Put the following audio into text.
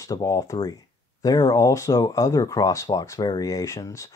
Of all three. There are also other CrossBox variations.